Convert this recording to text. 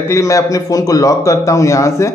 मैं अपने फ़ोन को लॉक करता हूँ यहाँ से।